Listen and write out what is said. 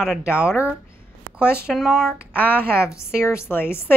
A daughter? Question mark. I have seriously.